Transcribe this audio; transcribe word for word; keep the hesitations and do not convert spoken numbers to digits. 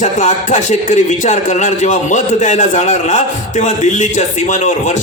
देशातला अख्खा शेतकरी विचार करणार, जेव्हा मत द्यायला जाणार ना, तेव्हा दिल्लीच्या सीमांवर वर्ष.